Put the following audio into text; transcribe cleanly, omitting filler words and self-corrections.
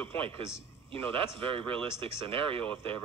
Point, because, you know, that's a very realistic scenario if they ever.